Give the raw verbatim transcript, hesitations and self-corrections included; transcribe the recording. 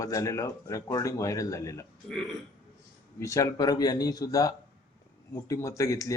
झालेलं recording viral झालेलं. विशाल परब यांनी सुद्धा मोठी मतं घेतली.